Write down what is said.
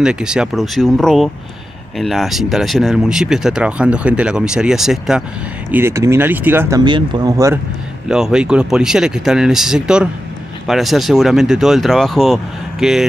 De que se ha producido un robo en las instalaciones del municipio. Está trabajando gente de la comisaría sexta y de criminalística también. Podemos ver los vehículos policiales que están en ese sector para hacer seguramente todo el trabajo que